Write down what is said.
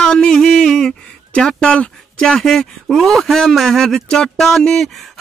चटनी चाटल चाहे ऊ हमार चटनी।